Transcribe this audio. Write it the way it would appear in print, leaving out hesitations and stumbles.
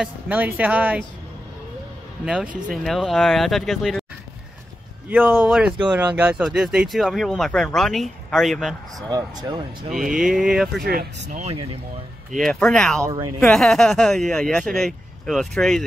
Melody, say hi. No, she said no. All right, I'll talk to you guys later. Yo, what is going on, guys? So this day two, I'm here with my friend Rodney. How are you, man? What's up? Chilling, chilling. Yeah, for sure. Not snowing anymore. Yeah, for now. Or raining. Yeah, yesterday it was crazy.